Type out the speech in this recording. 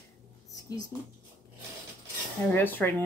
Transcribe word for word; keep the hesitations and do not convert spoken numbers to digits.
Excuse me. There we go, straightening.